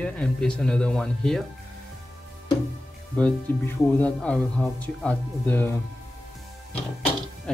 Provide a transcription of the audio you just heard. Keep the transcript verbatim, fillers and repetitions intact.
And place another one here. But before that, I will have to add the.